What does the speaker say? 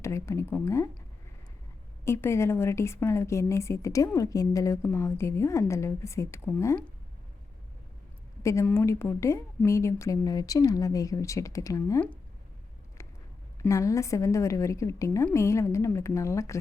Try பண்ணிக்கோங்க. இப்போ இதில் ஒரு டீஸ்பூன் அளவுக்கு எண்ணெய் சேர்த்துட்டு உங்களுக்கு எந்த அளவுக்கு மாவு தேவையோ அந்த அளவுக்கு சேர்த்துக்கோங்க. இப்போ இதை மூடி போட்டு மீடியம் ஃப்ளேமில் வச்சு நல்லா வேக வச்சு எடுத்துக்கலாங்க. நல்லா சிவந்து வர வரைக்கும் விட்டிங்கன்னா மேலே வந்து நம்மளுக்கு நல்லா.